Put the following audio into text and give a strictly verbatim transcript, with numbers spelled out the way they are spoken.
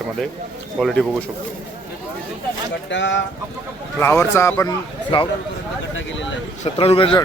मध्ये क्वालिटी बघू शकतो. फ्लावरचा आपण फ्लावर सतरा रुपये.